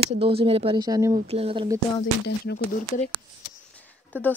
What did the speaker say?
ऐसे दोस्त मेरे परेशानी में मुब्तला, अल्लाह ताला तमाम टेंशनों को दूर करे। तो दोस्तों।